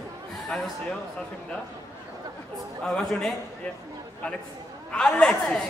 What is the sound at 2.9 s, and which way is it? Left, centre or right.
Speech, centre.